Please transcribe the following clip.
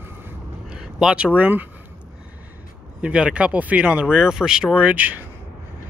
Lots of room. You've got a couple feet on the rear for storage.